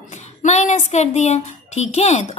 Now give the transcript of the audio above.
Minus कर दिया, ठीक है। तो।